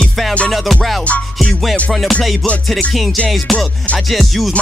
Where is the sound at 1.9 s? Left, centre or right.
Centre.